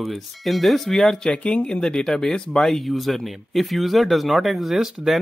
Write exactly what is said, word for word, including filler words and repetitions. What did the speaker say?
In this, we are checking in the database by username. If user does not exist, then